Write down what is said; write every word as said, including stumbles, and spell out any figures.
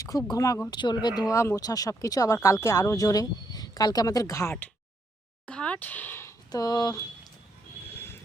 খুব ঘমাঘট চলবে, ধোয়া মোছা সব কিছু। আবার কালকে আরও জোরে, কালকে আমাদের ঘাট ঘাট তো।